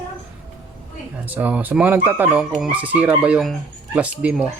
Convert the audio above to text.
Yan, so sa mga nagtatanong kung masisira ba yung Class D mo.